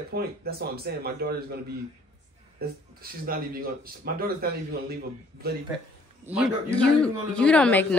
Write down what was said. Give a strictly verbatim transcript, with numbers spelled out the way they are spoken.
Point. That's what I'm saying. My daughter's gonna be. She's not even gonna. My daughter's not even gonna leave a bloody patch. You you you don't make no.